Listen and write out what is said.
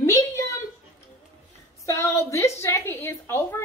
Medium. So this jacket is over.